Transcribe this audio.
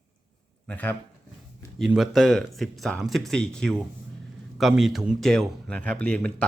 นะครับ อินเวอร์เตอร์ 13 14 คิว ก็มีถุงเจลนะครับ เรียงเป็นตับ